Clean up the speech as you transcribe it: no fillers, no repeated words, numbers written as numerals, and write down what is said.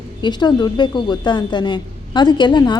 ಎಷ್ಟೊಂದು ದುಡ್ಡು ಬೇಕು ಗೊತ್ತಾ ಅಂತಾನೆ. ಅದಕ್ಕೆಲ್ಲ.